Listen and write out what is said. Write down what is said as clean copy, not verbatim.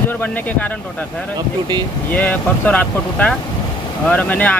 कमजोर बनने के कारण टूटा सर। कब टूटी? ये परसों रात को टूटा और मैंने।